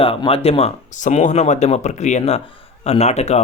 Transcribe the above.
ಮಾಧ್ಯಮ, ಸಂವಹನ ಮಾಧ್ಯಮ ಪ್ರಕ್ರಿಯೆಯನ್ನು ನಾಟಕ.